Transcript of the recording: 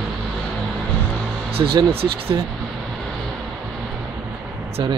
Се женят всичките царе.